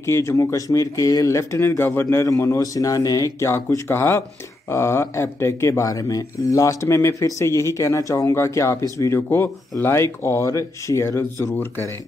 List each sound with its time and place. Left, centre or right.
0.0 s speech: left
9.3 s speech: left